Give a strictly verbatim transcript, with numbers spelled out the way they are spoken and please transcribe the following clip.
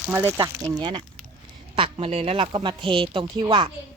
มาเลยจ้ะอย่างเงี้ยน่ะ ตักมาเลยแล้วเราก็มาเทตรงที่ว่า